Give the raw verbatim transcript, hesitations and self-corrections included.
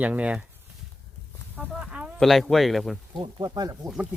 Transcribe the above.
หยังแหน่ เขาก็เอา ไปไล่คุ้ยอีกแล้วพุ่น พูดพูดไปแล้วพูดมัน